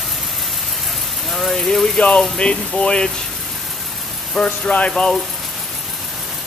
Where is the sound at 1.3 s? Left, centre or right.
Centre.